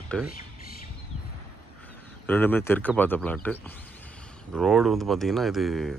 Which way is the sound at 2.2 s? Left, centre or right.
Centre.